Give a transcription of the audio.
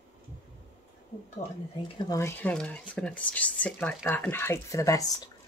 I haven't got anything, have I? Oh well, it's going to have to just sit like that and hope for the best.